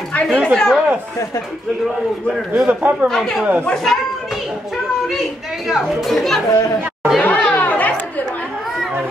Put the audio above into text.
Do the twist. Look at all those winners. Do the peppermint twist. Tony, Tony, there you go. Oh, that's a good one.